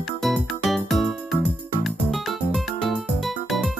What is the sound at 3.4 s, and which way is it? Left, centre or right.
Music, centre.